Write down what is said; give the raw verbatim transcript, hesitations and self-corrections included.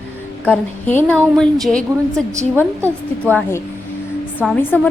कारण हे नाव म्हणजे गुरूंचं जिवंत अस्तित्व आहे. स्वामी समर्थ.